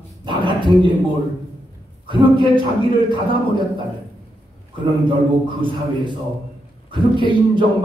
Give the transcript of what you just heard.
나 같은 게 뭘, 그렇게 자기를 닫아버렸다면 그는 결국 그 사회에서 그렇게 인정.